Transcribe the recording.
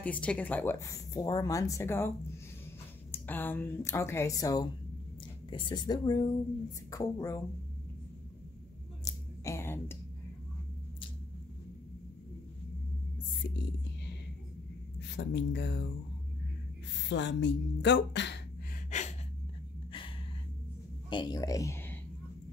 These tickets like what, 4 months ago? Okay, so this is the room. It's a cool room. And let's see, flamingo, flamingo. Anyway.